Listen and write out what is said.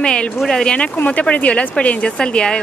Melbourne. Adriana, ¿cómo te ha parecido la experiencia hasta el día de hoy?